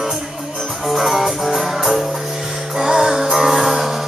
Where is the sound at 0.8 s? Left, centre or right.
Centre.